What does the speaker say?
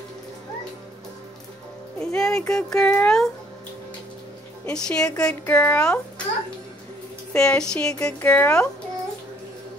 Is that a good girl? Is she a good girl? Sarah, is she a good girl?